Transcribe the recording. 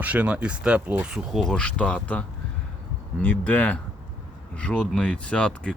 Машина із теплого сухого штата. Ніде жодної цятки.